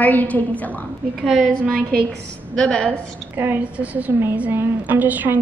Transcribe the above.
Why are you taking so long? Because my cake's the best. Guys, this is amazing. I'm just trying